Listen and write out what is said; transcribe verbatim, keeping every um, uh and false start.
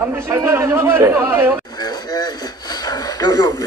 예, 요, 요.